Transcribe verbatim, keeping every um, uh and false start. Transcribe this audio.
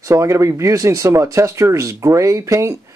So I'm gonna be using some uh, Testors gray paint.